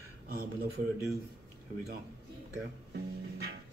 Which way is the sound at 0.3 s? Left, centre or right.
Right.